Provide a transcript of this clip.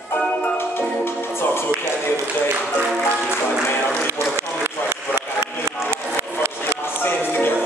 I talked to a cat the other day. He was like, man, I really want to come to Christ, but I gotta clean my life up first, get my sins together.